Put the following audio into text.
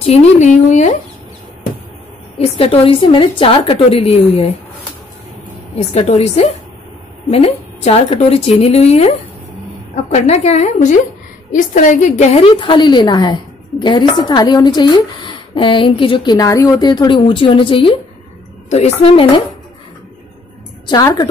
चीनी ली हुई है। इस कटोरी से मैंने 4 कटोरी ली हुई है। इस कटोरी से मैंने 4 कटोरी चीनी ली हुई है। अब करना क्या है, मुझे इस तरह की गहरी थाली लेना है। गहरी सी थाली होनी चाहिए, इनकी जो किनारी होती है थोड़ी ऊंची होनी चाहिए। तो इसमें मैंने 4 कटोरी।